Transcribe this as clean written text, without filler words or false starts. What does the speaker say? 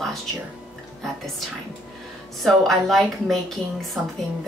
Last year at this time. So I like making something.